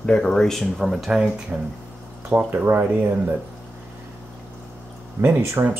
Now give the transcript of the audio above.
decoration from a tank and plopped it right in that many shrimp